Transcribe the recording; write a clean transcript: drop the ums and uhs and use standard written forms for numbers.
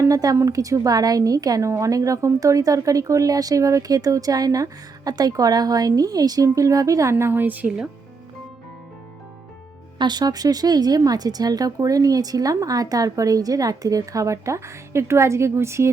রান্না তেমন কিছু বাড়াইনি, কেন অনেক রকম তরি তরকারি করলে আর সেইভাবে খেতেও চায় না, আর তাই করা হয়নি। এই সিম্পলভাবেই রান্না হয়েছিল। আর সব শেষে এই যে মাছের ঝালটাও করে নিয়েছিলাম। আর তারপরে এই যে রাত্রিরের খাবারটা একটু আজকে গুছিয়ে।